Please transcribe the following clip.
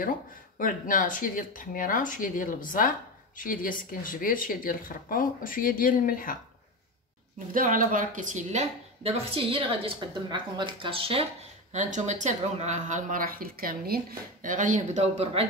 وعندنا شوية ديال التحميره، شوية ديال البزار، شوية ديال السكنجبير، شوية ديال الخرقوم، وشوية ديال الملحة. نبداو على بركة الله. دابا أختي هي اللي غادي تقدم معكم هاد الكاشير، ها نتوما تابعوا معاها المراحل كاملين. غادي نبداو بربعه.